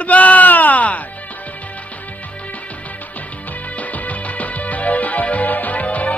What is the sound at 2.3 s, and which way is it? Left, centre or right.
Music, left.